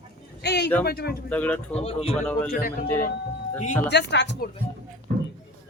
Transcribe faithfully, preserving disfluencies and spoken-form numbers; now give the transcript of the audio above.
एकदम दगड ठेवून ठेवून बनवलेलं मंदिर आहे. तर चला. जस्ट टाच করবে।